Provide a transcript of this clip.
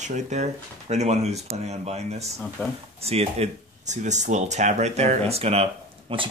Right there. For anyone who's planning on buying this. Okay. See it. See this little tab right there? Okay. It's gonna, once you